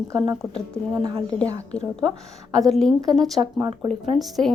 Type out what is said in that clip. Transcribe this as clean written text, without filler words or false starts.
ಲಿಂಕನ್ನು ಕೊಟ್ಟಿರ್ತೀನಿ, ನಾನು ಆಲ್ರೆಡಿ ಹಾಕಿರೋದು. ಅದರ ಲಿಂಕನ್ನು ಚೆಕ್ ಮಾಡ್ಕೊಳ್ಳಿ ಫ್ರೆಂಡ್ಸ್.